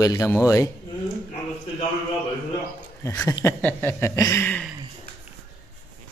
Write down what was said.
Welcome हो है।